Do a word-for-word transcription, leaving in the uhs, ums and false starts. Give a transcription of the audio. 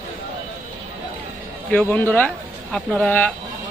প্রিয় বন্ধুরা, আপনারা।